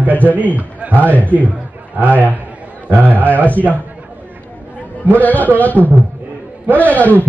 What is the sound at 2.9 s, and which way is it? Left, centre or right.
Speech, right.